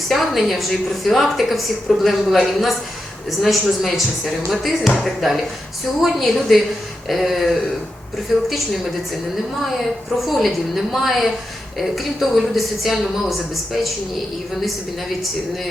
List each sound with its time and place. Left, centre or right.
0.1 s a woman's voice: centre
10.2 s a woman's voice: centre